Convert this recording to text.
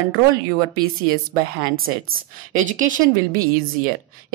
Control your PCS by handsets. Education will be easier.